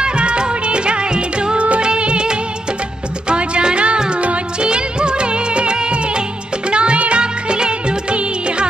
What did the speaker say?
উড়ে যায় দূরে অজানা অচিনপুরে, নয় রাখলে দুটি।